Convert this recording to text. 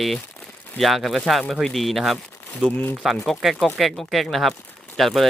ยางกันกระชากไม่ค่อยดีนะครับ ดุมสั่นก๊อกแก๊กก๊อกแก๊กก๊อกแก๊กนะครับ จัดไปเลย